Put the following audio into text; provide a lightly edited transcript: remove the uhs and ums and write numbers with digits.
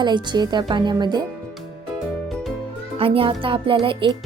घालायची आहे त्या पाण्यामध्ये. आणि आता आपल्याला एक